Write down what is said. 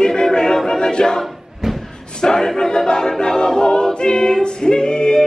Keep it real from the jump. Started from the bottom, now the whole team's here.